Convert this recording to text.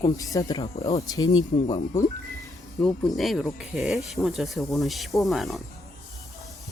조금 비싸더라고요. 제니 공방분 요 분에 이렇게 심어져서 요거는 15만원.